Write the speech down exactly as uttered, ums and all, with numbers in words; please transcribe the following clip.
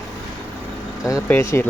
ใช้สเปรย์ฉีด